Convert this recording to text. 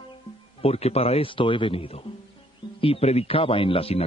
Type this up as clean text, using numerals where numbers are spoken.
Porque para esto he venido. Y predicaba en la sinagoga.